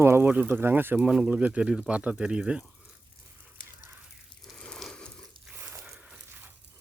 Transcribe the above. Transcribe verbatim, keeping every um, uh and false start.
உழவு போட்டுட்ருக்குறாங்க. செம்மண் உங்களுக்கே தெரியுது, பார்த்தா தெரியுது.